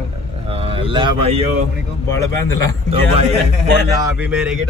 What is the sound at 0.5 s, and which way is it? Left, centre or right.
Speech, centre.